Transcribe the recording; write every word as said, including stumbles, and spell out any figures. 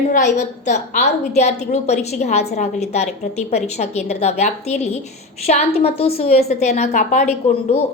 ನೂರ ಐವತ್ತ ಆರು ವಿದ್ಯಾರ್ಥಿಗಳು ಪರೀಕ್ಷೆಗೆ ಹಾಜರಾಗಲಿದ್ದಾರೆ. ಪ್ರತಿ ಪರೀಕ್ಷಾ ಕೇಂದ್ರದ ವ್ಯಾಪ್ತಿಯಲ್ಲಿ ಶಾಂತಿ ಮತ್ತು ಸುವ್ಯವಸ್ಥೆಯನ್ನು ಕಾಪಾಡಿಕೊಂಡು.